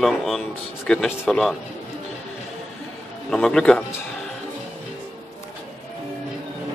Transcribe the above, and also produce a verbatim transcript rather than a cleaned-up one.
Und es geht nichts verloren. Nochmal Glück gehabt.